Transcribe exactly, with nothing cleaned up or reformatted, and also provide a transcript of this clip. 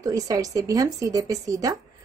तो इस साइड से भी हम सीधे पे सीधा।